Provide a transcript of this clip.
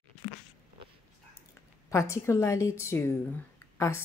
Particularly to us.